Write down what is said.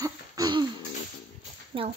No.